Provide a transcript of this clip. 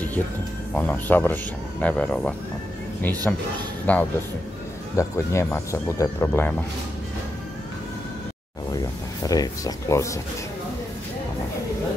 Jedno, ono, savršeno, neverovatno. Nisam znao da kod Njemaca bude problema. Evo i onda red za klozet. Ono.